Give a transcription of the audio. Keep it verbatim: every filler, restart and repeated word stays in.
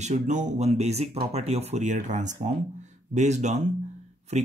Should know one basic property of Fourier transform based on.